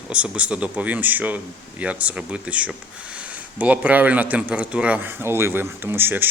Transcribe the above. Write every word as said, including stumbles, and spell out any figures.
Особисто доповім, що як зробити, щоб була правильна температура оливи, тому що якщо